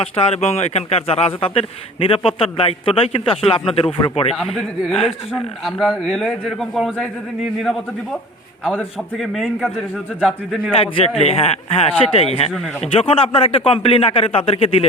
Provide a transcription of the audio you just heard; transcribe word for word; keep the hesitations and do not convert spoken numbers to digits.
Master এবং এখানকার যারা আছে তাদের নিরাপত্তার দায়িত্বটাই কিন্তু আসলে আপনাদের উপরে পড়ে। আমাদের রেলওয়ে স্টেশন, আমরা রেলওয়ে যেরকম কর্মচারীদের নি- নিরাপত্তা দিব, আমাদের সব থেকে মেইন কাজ যেটা সেটা হচ্ছে যাত্রীদের নিরাপত্তা। এবং, এক্স্যাক্টলি, হ্যাঁ হ্যাঁ সেটাই, হ্যাঁ। স্টেশন নিরাপত্তা। যখন আপনার একটা কমপ্লেন আকারে তাদেরকে দিলেন।